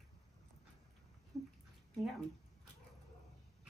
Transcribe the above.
ງາມ.